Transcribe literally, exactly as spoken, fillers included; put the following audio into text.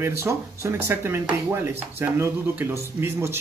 Reverso son exactamente iguales. O sea, no dudo que los mismos.